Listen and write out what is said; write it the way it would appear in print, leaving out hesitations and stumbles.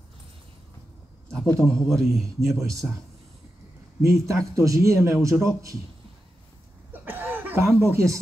A potom hovorí, neboj sa. My takto žijeme už roky. Pán Boh je s